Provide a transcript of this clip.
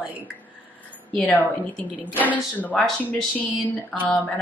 Like, you know, anything getting damaged in the washing machine. And